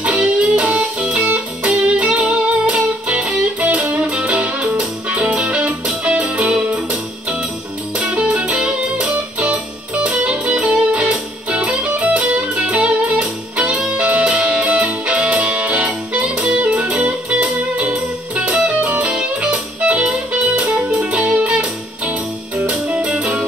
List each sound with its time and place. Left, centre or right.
0.0 s music: right
20.9 s music: centre
21.3 s music: right